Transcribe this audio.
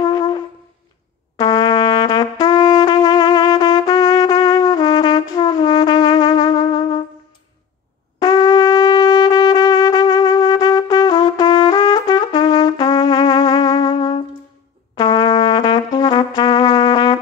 (no speech)